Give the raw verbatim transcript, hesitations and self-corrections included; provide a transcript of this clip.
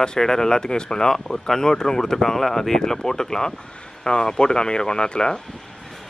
Shader எல்லாத்துக்கும் use பண்ணலாம். ஒரு கன்வெர்ட்டரும் கொடுத்துருக்காங்களா, அது இதில் போட்டுக்கலாம். நான் போட்டு காமிக்கிறேன் கொஞ்ச நேரத்தில்.